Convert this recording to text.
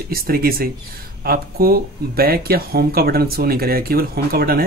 इस तरीके से आपको बैक या होम का बटन शो नहीं करेगा, केवल होम का बटन है।